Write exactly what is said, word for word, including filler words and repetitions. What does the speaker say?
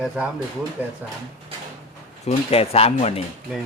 ปดสามหรือศูนย์แปดสาม ศูนย์แปดสามงวดนี่ แม่